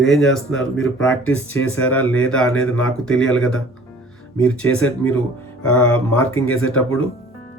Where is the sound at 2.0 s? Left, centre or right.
Left.